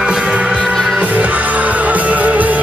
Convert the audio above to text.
(no speech)